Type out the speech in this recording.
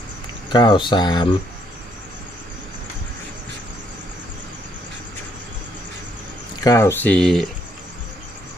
93 94